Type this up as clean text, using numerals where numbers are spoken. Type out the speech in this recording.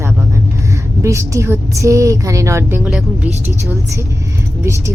চা বাগান। বৃষ্টি হচ্ছে এখানে, নর্থ বেঙ্গলে এখন বৃষ্টি চলছে, বৃষ্টি।